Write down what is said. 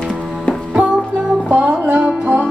パラパラパ。